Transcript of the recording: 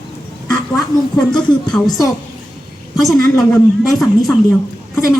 อวมงคลก็คือเผาศพ เพราะฉะนั้นเราวนได้ฝั่งนี้ฝั่งเดียว เข้าใจไหม?